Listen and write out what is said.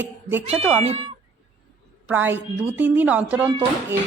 দেখছো তো, আমি প্রায় 2-3 দিন অন্তর অন্তর এই